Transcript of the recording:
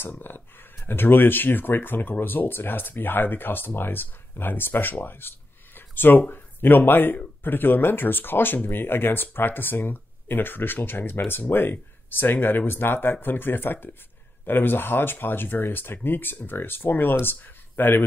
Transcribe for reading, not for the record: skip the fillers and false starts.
Than that. And to really achieve great clinical results, it has to be highly customized and highly specialized. So, my particular mentors cautioned me against practicing in a traditional Chinese medicine way, saying that it was not that clinically effective, that it was a hodgepodge of various techniques and various formulas, that it was